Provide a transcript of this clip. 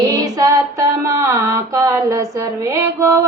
સાતમા કાલ સર્વે.